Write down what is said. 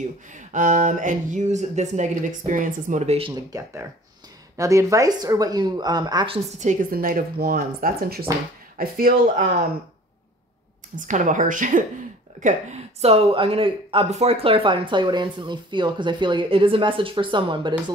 You and use this negative experience as motivation to get there. Now, the advice or what you actions to take is the Knight of Wands. That's interesting. I feel it's kind of a harsh. Okay, so I'm going to, before I clarify, I'm going to tell you what I instantly feel, because I feel like it is a message for someone, but it is a